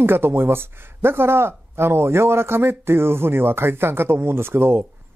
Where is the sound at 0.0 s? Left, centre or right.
Right.